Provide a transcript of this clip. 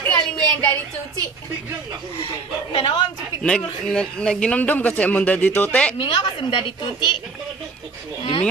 Tingalin niya yung Daddy Tuti. Tanaw ang picture. Naginumdum kasi imong Daddy Tuti. Mingaw kasi Daddy Tuti. Gimingaw.